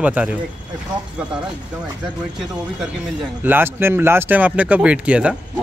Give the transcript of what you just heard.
बता रहे हो? अप्रॉक्स बता रहा, एकदम एग्जैक्ट वेट चाहिए तो वो भी करके मिल जाएगा। लास्ट टाइम आपने कब वेट किया था?